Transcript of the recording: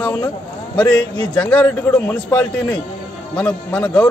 మరి ఈ జంగారెడ్డిగూడెం మున్సిపాలిటీని మన గౌరవ.